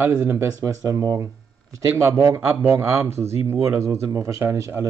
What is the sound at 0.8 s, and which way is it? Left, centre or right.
Speech, right.